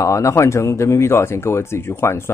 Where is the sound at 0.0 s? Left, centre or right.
Left.